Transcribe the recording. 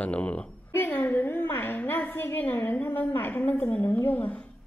能不能？越南人买，那些越南人他们买，他们怎么能用啊？